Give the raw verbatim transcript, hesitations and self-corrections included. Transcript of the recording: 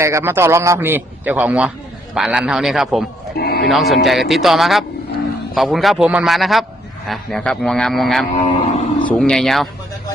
กับมาต่อรองเอานี่เจ้าของงัวป่านลันเฮานี่ครับผมพี่น้องสนใจก็ติดต่อมาครับ ขอบคุณครับผมมันมานะครับอ่ะเนี่ยครับงัวงามงัวงาม สูงใหญ่ยาว